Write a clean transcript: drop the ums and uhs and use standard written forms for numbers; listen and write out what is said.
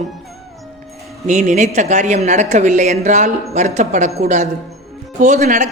நீ நினைத்த காரியம் நடக்கவில்லை என்றால் வருத்தப்படக்கூடாது. போது.